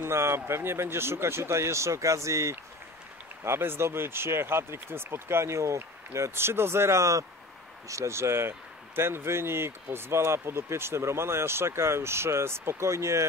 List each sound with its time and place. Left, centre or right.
0.0 s speech: right
3.4 s speech: right